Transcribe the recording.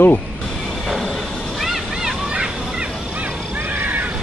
Dolů.